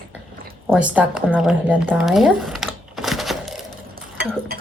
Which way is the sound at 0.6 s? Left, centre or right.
Centre.